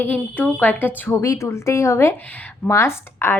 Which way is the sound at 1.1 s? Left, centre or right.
Left.